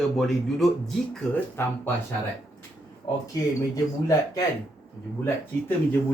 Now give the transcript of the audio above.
Boleh duduk jika tanpa syarat. Okey, meja bulat kan? Meja bulat, cerita meja bulat.